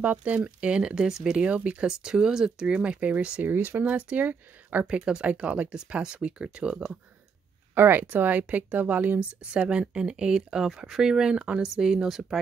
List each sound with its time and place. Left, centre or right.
0.0 s speech: right
1.9 s speech: centre
3.4 s speech: right
3.8 s speech: right
4.3 s speech: right
4.8 s speech: centre
7.7 s speech: right
9.5 s speech: right
11.6 s speech: centre